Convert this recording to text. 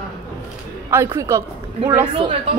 아니 그니까 몰랐어.